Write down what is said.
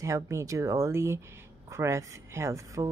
Help me to only crave healthful.